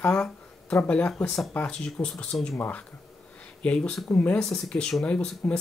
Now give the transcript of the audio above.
a trabalhar com essa parte de construção de marca. E aí você começa a se questionar e você começa